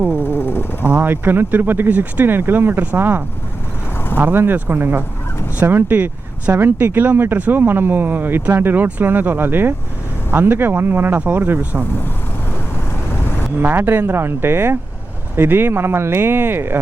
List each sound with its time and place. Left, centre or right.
0.2 s a sound: left
0.9 s speech: right
13.6 s speech: right